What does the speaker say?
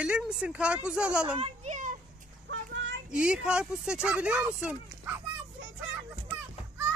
Gelir misin? Karpuz alalım. İyi karpuz seçebiliyor musun?